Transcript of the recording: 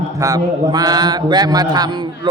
ครับ มาแวะมาทำ